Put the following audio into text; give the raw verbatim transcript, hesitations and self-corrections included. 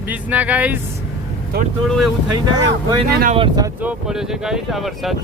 બીજના ગાઈસ થોડું થોડું એવું થઈ જાય, એવું કોઈ નહીં. ના, વરસાદ જો પડ્યો છે ગાઈસ, આ વરસાદ.